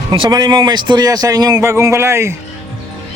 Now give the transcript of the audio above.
Unsa man imong maistorya sa inyong bagong balay?